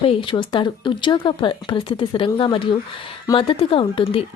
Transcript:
చూస్తాడు. ఉద్యోగ పరిస్థితి స్థిరంగా మరియు మద్దతుగా ఉంటుంది.